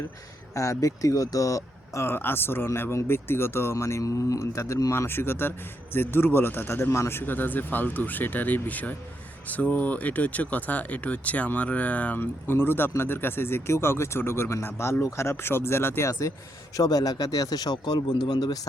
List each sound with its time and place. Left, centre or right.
0.5 s speech: left
16.7 s speech: left